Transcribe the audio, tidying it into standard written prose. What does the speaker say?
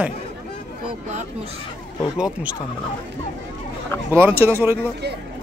Tovuqlar 60. Tovuqlar 60 dan bular. Bular nechadan so'raydilar?